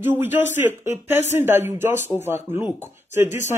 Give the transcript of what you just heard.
You will just see a person that you just overlook. Say this one.